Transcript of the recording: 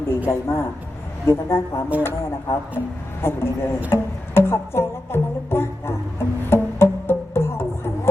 ดีใจมาก อยู่ทางด้านขวามือแม่นะครับ ให้อยู่นี่เลย ขอบใจแล้วกันนะลูกนะ จ้า ของขวัญ